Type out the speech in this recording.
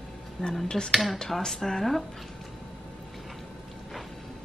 And then I'm just gonna toss that up.